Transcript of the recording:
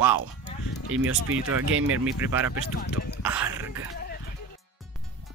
Wow, il mio spirito da gamer mi prepara per tutto. Arg.